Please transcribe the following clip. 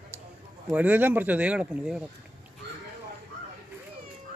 വലുതെല്ലാം പറിച്ചോ. ദേ കിടപ്പുണ്ട്, ദേ കിടപ്പുണ്ട്.